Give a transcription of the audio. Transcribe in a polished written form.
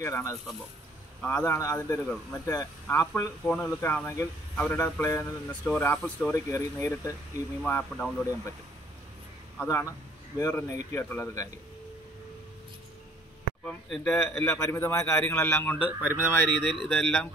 ആണ് അത് സംഭവം. അതാണ് അതിന്റെ ഒരു കുഴപ്പം. മറ്റേ ആപ്പിൾ ഫോണുകളൊക്കെ ആണെങ്കിൽ അവരുടെ പ്ലേ സ്റ്റോർ, apple സ്റ്റോറിൽ കയറി നേരിട്ട് ഈ മീമോ ആപ്പ് ഡൗൺലോഡ് ചെയ്യാൻ പറ്റും. അതാണ് വേറൊരു നെഗറ്റീവായിട്ടുള്ളൊരു കാര്യം. അപ്പം എന്റെ എല്ലാ പരിമിതമായ കാര്യങ്ങളെല്ലാം കൊണ്ട് പരിമിതമായ രീതിയിൽ ഇതെല്ലാം.